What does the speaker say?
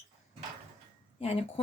Yani.